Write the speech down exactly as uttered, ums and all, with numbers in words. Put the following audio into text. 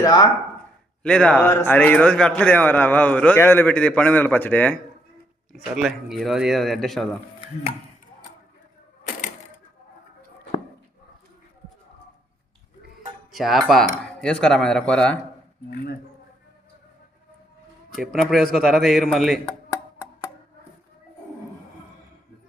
లేదా? అరే ఈరోజు పెట్టలేదేమోరా బాబు, రోజు కేరళలో పెట్టింది పండు మిరప పచ్చడి. సర్లే ఈరోజు ఏదో అడ్జస్ట్ అవుదాం. చేప వేసుకోరా మహేంద్ర కూర? చెప్పినప్పుడు వేసుకో, తర్వాత వేయరు మళ్ళీ.